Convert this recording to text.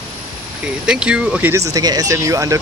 Okay, thank you. Okay, this is taken at SMU under